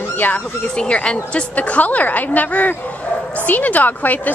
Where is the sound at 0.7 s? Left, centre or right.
Centre.